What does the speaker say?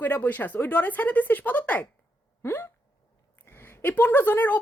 কইরা বসে আছে, ওই ডরে ছেড়ে দিছিস পদত্যাগ? হুম? এই 15 জনের।